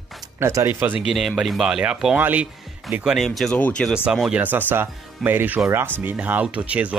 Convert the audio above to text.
na taarifa zingine mbalimbali. Hapo awali ilikuwa ni mchezo huu uchezwe saa 1 na sasa umeahirishwa rasmi na hautochezwa.